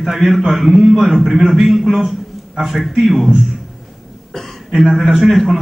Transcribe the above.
Está abierto al mundo de los primeros vínculos afectivos. En las relaciones con los